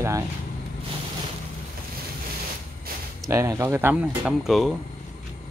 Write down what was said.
Lại. Đây này có cái tấm này, tấm cửa.